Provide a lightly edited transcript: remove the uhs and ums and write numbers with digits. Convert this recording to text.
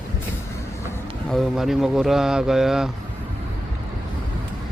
아유, 많이 먹어라, 아가야.